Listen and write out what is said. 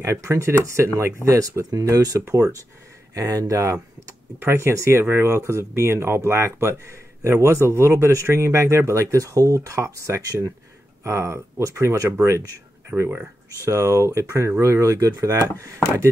I printed it sitting like this with no supports, and you probably can't see it very well because of being all black, but there was a little bit of stringing back there, but like this whole top section was pretty much a bridge everywhere. So it printed really, really good for that. I did.